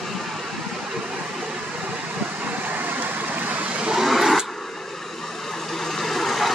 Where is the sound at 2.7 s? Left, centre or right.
Right.